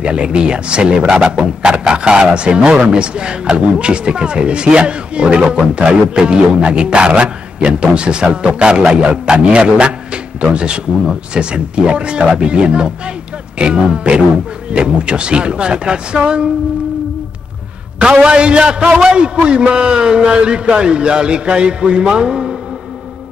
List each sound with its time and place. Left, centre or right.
0.0 s a man's voice: right
17.9 s a man's voice: right